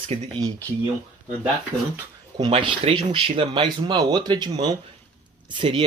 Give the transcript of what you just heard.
Que iam andar tanto, com mais três mochilas, mais uma outra de mão, seria.